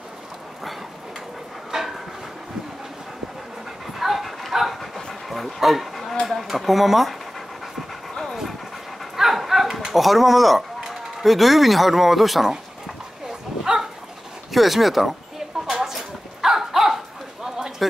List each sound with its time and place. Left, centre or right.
1.7 s a sound: centre
3.8 s dog: centre
6.4 s speech: centre
8.1 s dog: centre
9.1 s dog: centre
9.9 s speech: centre
14.5 s a sound: centre